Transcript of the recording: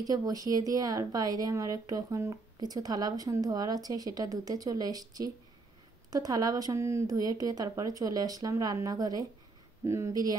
বসিয়ে দিয়ে আর বাইরে আমার একটু এখন কিছু থালা বাসন ধোয়ার আছে, সেটা ধুতে চলে এসেছি। তো থালা বাসন ধুয়ে টুয়ে তারপরে চলে আসলাম রান্নাঘরে। বিরিয়ানি।